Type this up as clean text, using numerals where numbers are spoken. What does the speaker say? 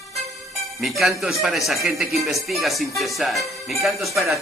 Mi canto es para esa gente que investiga sin cesar. Mi canto es para